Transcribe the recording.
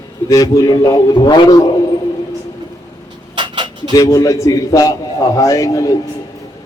ഇതേപോലുള്ള ഒരുപാട് ഇതേപോലുള്ള ചികിത്സാ സഹായങ്ങൾ.